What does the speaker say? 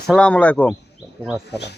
আসসালামু আলাইকুম। আসসালাম।